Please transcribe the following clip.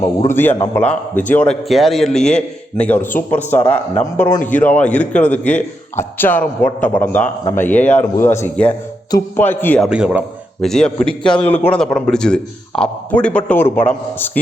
உறுதியாக நம்பலாம். விஜயோட கேரியர்லேயே இன்றைக்கி அவர் சூப்பர் ஸ்டாராக நம்பர் 1 ஹீரோவாக இருக்கிறதுக்கு அச்சாரம் போட்ட படம் தான் நம்ம ஏஆர் முருகதாசிக்க துப்பாக்கி அப்படிங்கிற படம். விஜயை பிடிக்காதவங்களுக்கு கூட அந்த படம் பிடிச்சது. அப்படிப்பட்ட ஒரு படம்.